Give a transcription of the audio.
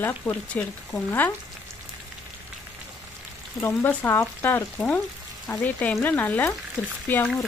நல்லா பொரித்து எடுத்துக்கோங்க. ரொம்ப சாஃப்டாக இருக்கும், அதே டைமில் நல்லா கிறிஸ்பியாகவும் இருக்கும்.